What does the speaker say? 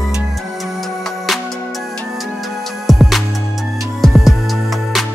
(no speech)